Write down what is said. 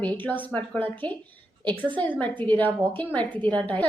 Weight loss ಮಾಡ್ಕೊಳ್ಳೋಕ್ಕೆ exercise ಮಾಡ್ತಿದ್ದೀರಾ, walking ಮಾಡ್ತಿದ್ದೀರಾ, ಡಯಟ್.